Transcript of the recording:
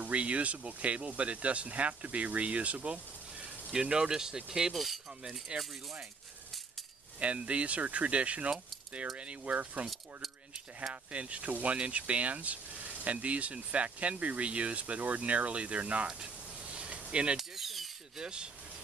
Reusable cable, but it doesn't have to be reusable. You notice that cables come in every length, and these are traditional. They are anywhere from 1/4 inch to 1/2 inch to 1 inch bands, and these in fact can be reused, but ordinarily they're not. In addition to this